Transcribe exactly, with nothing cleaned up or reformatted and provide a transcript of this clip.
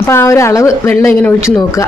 അപ്പോൾ ആ ഒരു അളവ് വെള്ളം ഇങ്ങനെ ഒഴിച്ച് നോക്കുക.